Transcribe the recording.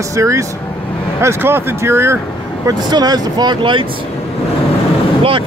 Series. Has cloth interior, but it still has the fog lights, lock.